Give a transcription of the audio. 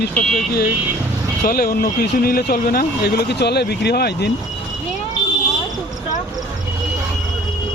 জিনিসপত্র কি চলে? অন্য কিছু নিলে চলবে না? এগুলো কি চলে, বিক্রি হয় দিন? হ্যাঁ, হয় টুকটাক।